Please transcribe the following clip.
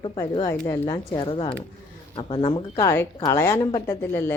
പരുവായില്ല, എല്ലാം ചെറുതാണ്. അപ്പം നമുക്ക് കളയാനും പറ്റത്തില്ലല്ലേ.